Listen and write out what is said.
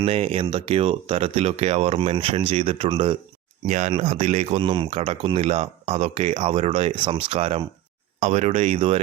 എന്നെ എന്തൊക്കെയോ തരത്തിലൊക്കെ അവർ മെൻഷൻ ചെയ്തിട്ടുണ്ട്. ഞാൻ അതിലേക്കൊന്നും കടക്കുന്നില്ല. അതൊക്കെ അവരുടെ സംസ്കാരം. അവരുടെ ഇതുവരെ.